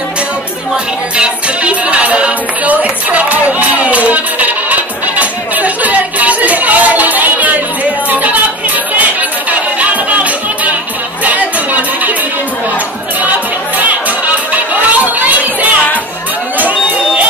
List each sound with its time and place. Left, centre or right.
1.1 s music: right
13.7 s music: right
16.5 s a sound: right